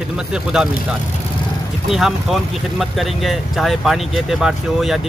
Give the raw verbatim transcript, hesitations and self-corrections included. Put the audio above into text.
खिदमत से खुदा मिलता है। जितनी हम कौम की खिदमत करेंगे, चाहे पानी के एतबार से हो या।